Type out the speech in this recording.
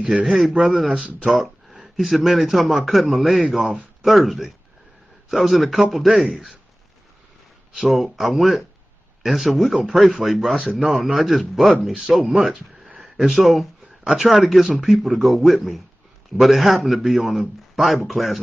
Came, hey, brother, and I said, talk. He said, man, they talking about cutting my leg off Thursday. So I was in a couple days. So I went and said, we're going to pray for you, bro. I said, no, it just bugged me so much. And so I tried to get some people to go with me, but it happened to be on a Bible class.